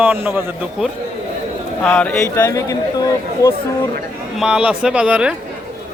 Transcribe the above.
অন্য বাজে দুপুর। আর এই টাইমে কিন্তু প্রচুর মাল আছে বাজারে।